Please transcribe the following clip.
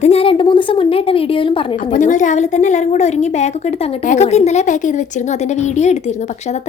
ഇത് ഞാൻ 2-3 ദിവസം മുന്നേ ഇട്ട വീഡിയോയിലും പറഞ്ഞിട്ടുണ്ട്. അപ്പോൾ ഞങ്ങൾ രാവിലെ തന്നെ എല്ലാവരും കൂടെ ഒരുങ്ങി ബാഗൊക്കെ എടുത്ത് അങ്ങോട്ട് ബാഗൊക്കെ ഇന്നലെ പാക്ക് ചെയ്ത് വെച്ചിരുന്നു. അതിന്റെ വീഡിയോ എടുത്തിരുന്നു. പക്ഷേ അത്